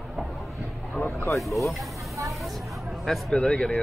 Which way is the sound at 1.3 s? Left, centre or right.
Centre.